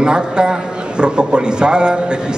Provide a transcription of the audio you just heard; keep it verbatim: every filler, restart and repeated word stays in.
Un acta protocolizada, registrada.